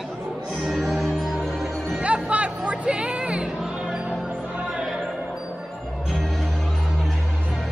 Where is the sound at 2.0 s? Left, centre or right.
Centre.